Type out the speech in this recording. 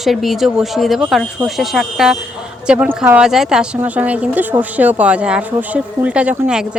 সর্ষের বীজও বসিয়ে দেবো, কারণ সর্ষে শাকটা যেমন খাওয়া যায় তার সঙ্গে সঙ্গে কিন্তু সর্ষেও পাওয়া যায়। আর সর্ষের ফুলটা যখন এক